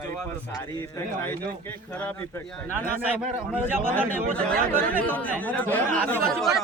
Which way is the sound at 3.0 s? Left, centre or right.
Centre.